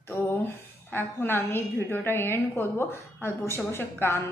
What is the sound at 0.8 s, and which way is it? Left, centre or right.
A woman's voice, left.